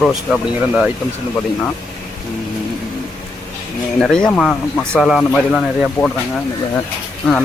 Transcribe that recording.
Roast அப்படிங்கிற இந்த items வந்து பார்த்திங்கன்னா நிறைய மசாலா அந்த மாதிரிலாம் நிறையா போடுறாங்க.